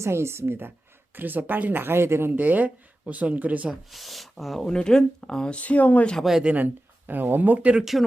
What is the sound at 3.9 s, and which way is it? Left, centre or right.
Speech, centre.